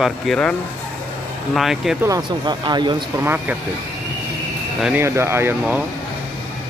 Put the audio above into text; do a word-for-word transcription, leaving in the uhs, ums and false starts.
Parkiran naiknya itu langsung ke Aeon Supermarket ya. Nah, ini ada Aeon Mall.